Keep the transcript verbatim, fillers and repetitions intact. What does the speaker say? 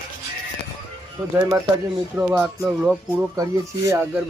તો જય માતાજી મિત્રો, હવે આટલો વ્લોગ પૂરો કરીએ છીએ. આગળ.